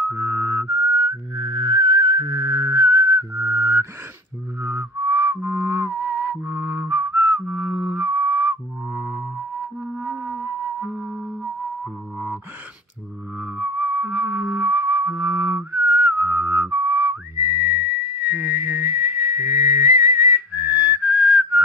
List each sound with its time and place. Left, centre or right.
0.1 s whistling: right
1.3 s whistling: right
2.1 s whistling: right
4.6 s music: right
10.9 s music: centre
13.4 s music: right